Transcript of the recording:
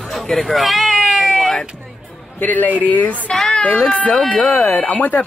Get it, girl. Hey. Get it, ladies. Hey. They look so good. I want that.